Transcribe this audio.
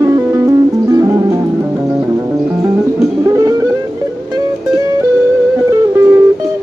(no speech)